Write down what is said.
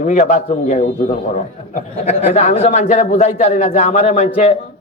তুমি গিয়ে বাথরুম গিয়ে উদ্বোধন করো। কিন্তু আমি তো মানুষের বুঝাইতে পারি না যে আমারে মানুষে।